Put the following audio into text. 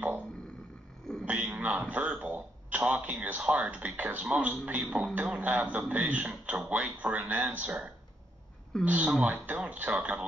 Being nonverbal, talking is hard because most people don't have the patience to wait for an answer. So I don't talk.